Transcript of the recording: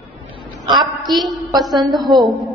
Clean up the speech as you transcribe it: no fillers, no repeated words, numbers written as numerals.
आपकी पसंद हो।